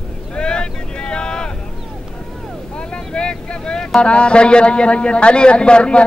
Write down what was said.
Syed Ali Akbar.